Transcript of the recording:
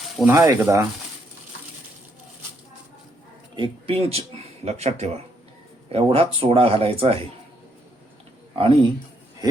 पुन्हा एकदा एक पिंच, लक्षात ठेवा, एवढाच सोडा घालायचा आहे आणि हे.